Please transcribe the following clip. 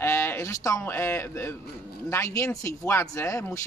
Zresztą najwięcej władzy.